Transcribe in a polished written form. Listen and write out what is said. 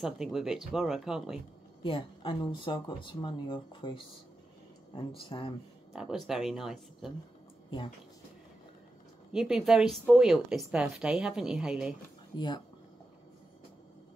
Something with it tomorrow, can't we? Yeah, and also I got some money off Chris and Sam. That was very nice of them. Yeah. You've been very spoilt this birthday, haven't you, Hayley? Yeah.